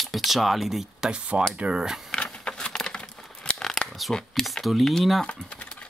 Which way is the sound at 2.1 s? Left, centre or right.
Left.